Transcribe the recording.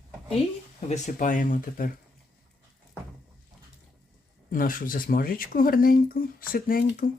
І висипаємо тепер нашу засмажечку гарненьку, ситненьку.